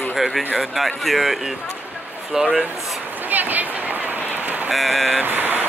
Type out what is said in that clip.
Having a night here in Florence, and